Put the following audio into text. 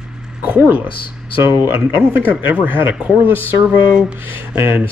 Coreless. So I don't think I've ever had a coreless servo, and